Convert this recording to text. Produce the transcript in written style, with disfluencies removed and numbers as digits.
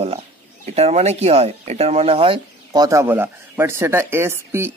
বলা। এটার মানে কি হয়? এটার মানে হয় কথা বলা, বাট সেটা SP।